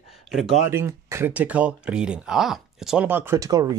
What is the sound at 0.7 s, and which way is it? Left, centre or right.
Speech, centre.